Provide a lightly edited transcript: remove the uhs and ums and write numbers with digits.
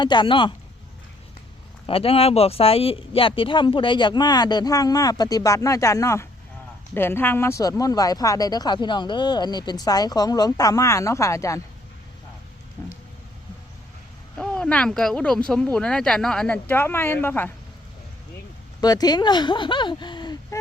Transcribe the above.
อาจารย์เนาะ อาจารย์บอกสายญาติธรรมผู้ใดอยากมาเดินทางมาปฏิบัติเนาะอาจารย์เนาะ เดินทางมาสวดมนต์ไหว้พระได้เด้อค่ะพี่น้องเด้ออันนี้เป็นสายของหลวงตามาเนาะค่ะอาจารย์ โอ้น้ำก็อุดมสมบูรณ์นะอาจารย์เนาะอันนั้นเจาะไม้เห็นบ่ค่ะ เปิดทิ้ง